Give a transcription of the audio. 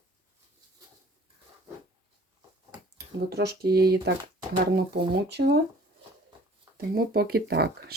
Бо трошки я її так гарно помучила. Тому поки так.